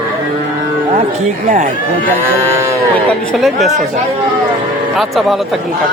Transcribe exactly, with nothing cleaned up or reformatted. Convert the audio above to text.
হ্যাঁ, ঠিক নাই, পঁয়তাল্লিশ। পঁয়তাল্লিশ হলে বেচা যায়। আচ্ছা, ভালো থাকবেন কাকা।